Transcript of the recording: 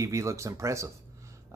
TV looks impressive.